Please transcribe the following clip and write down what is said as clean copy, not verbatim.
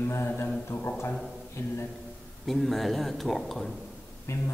لم تعقل علة. مما لا تعقل. مما.